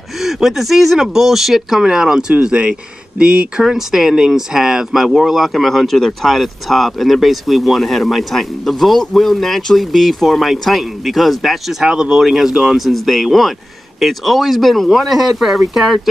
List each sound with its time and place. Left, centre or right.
0.2 s speech: centre
3.6 s speech: centre